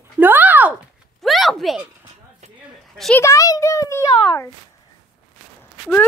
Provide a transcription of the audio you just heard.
No! Ruby! She got into the yard.